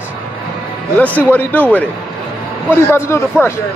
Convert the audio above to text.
Let's see what he do with it. What he about to do to pressure?